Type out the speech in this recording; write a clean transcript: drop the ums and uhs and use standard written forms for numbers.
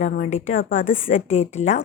വേണ്ടിയിട്ട്. അപ്പോൾ അത് സെറ്റ് ചെയ്തിട്ടില്ല.